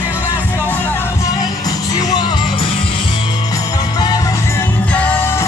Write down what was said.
She was American girl.